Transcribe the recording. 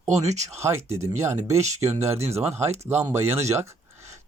13 high dedim. Yani 5 gönderdiğim zaman high lamba yanacak.